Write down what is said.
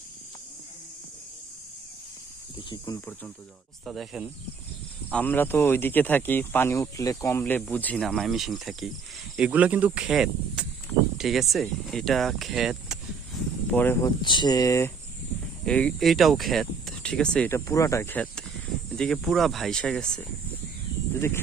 দেখি কোন পর্যন্ত যাওয়া। অবস্থা দেখেন, আমরা তো ওইদিকে থাকি, পানি উঠলে কমলে বুঝি না, ময়মনসিংহ থাকি। এগুলো কিন্তু ক্ষেত, ঠিক আছে, এটা ক্ষেত, পরে হচ্ছে এইটাও ক্ষেত, ঠিক আছে, এটা পুরাটা ক্ষেত। এদিকে পুরা ভাইসা গেছে। যদি।